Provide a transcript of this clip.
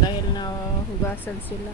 Dahil nahugasan sila.